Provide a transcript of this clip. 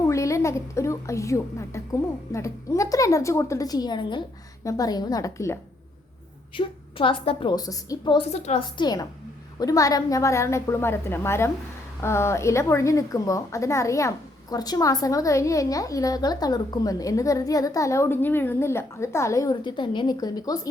ഉള്ളിൽ ഒരു അയ്യോ നടക്കുമോ, ഇങ്ങനത്തെ ഒരു എനർജി കൊടുത്തിട്ട് ചെയ്യുകയാണെങ്കിൽ ഞാൻ പറയുന്നു നടക്കില്ല. Should trust the process. ഈ പ്രോസസ്സ് ട്രസ്റ്റ് ചെയ്യണം. ഒരു മരം, ഞാൻ പറയാറുണ്ട് എപ്പോഴും മരത്തിന്, മരം ഇല പൊഴിഞ്ഞ് നിൽക്കുമ്പോൾ അതിനറിയാം കുറച്ച് മാസങ്ങൾ കഴിഞ്ഞ് കഴിഞ്ഞാൽ ഇലകൾ തളിർക്കുമെന്ന്. എന്ന് കരുതി അത് തല ഒടിഞ്ഞ് വീഴുന്നില്ല, അത് തല ഉയർത്തി തന്നെ നിൽക്കുന്നു. Because.